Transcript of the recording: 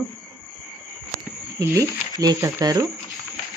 ಇಲ್ಲಿ ಲೇಖಕರು.